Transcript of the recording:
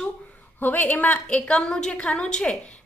હવે એમાં એકમનું જે ખાનું છે.